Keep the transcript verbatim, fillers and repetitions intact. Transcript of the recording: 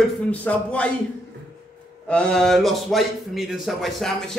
From Subway. Uh, lost weight from eating Subway sandwiches.